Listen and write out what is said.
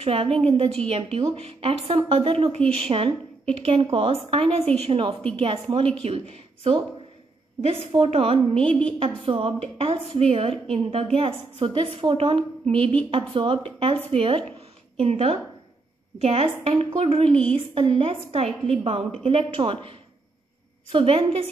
Traveling in the GM tube at some other location, it can cause ionization of the gas molecule. So this photon may be absorbed elsewhere in the gas. So this photon may be absorbed elsewhere in the gas and could release a less tightly bound electron. So when this